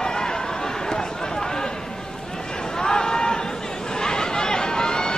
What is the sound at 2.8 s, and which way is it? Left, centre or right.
Run, left.